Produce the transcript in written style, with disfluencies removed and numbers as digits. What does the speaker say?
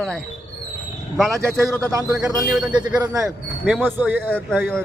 नाही. मला ज्याच्या विरोधात आंदोलन करताना निवेदन द्यायची गरज नाही. मी.